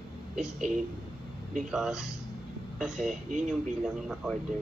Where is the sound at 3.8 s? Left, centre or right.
Centre.